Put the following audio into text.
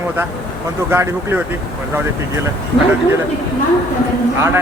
होता, पण तो गाडी हुकली होती, पण जाऊ दे, ती गेलं, खड्ड्यात गेलं. आडा.